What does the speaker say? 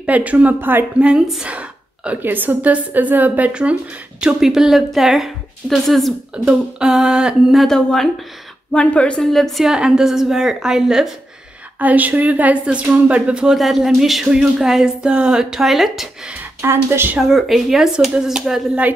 Bedroom apartments. Okay, so this is a bedroom. Two people live there. This is the another one. One person lives here, and this is where I live. I'll show you guys this room, but before that, let me show you guys the toilet and the shower area. So this is where the light